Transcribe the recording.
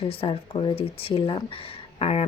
Serve করে দিচ্ছিলাম। আর।